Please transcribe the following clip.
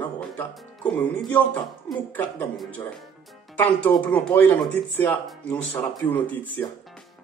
Una volta come un idiota mucca da mungere. Tanto prima o poi la notizia non sarà più notizia.